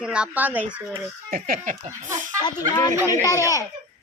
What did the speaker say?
எங்க அப்பா கைஸ் ஒரு பாத்தீங்களா, வந்து நின்ட்டாரு.